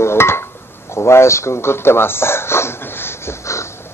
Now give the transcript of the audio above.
小林くん食ってます。